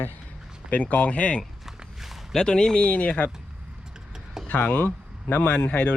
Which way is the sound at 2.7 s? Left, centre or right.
Left.